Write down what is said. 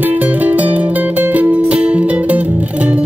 (no speech)